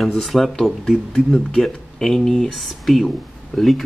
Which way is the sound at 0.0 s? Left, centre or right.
Centre.